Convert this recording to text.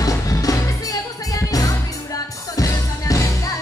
Me say, go say, me not fi do that. So tell you something.